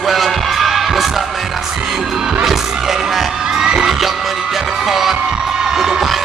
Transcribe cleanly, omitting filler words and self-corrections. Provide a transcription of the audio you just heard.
Well. What's up, man? I see you in the CA hat with the Young Money debit card, with the